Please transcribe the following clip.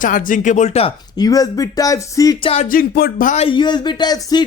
Charging কেবলটা USB type C charging port ভাই, USB type C.